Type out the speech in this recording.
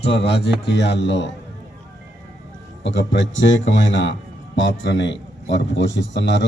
రాజకీయాల్లో ఒక ప్రత్యేకమైన పాత్రని వారు పోషిస్తున్నారు.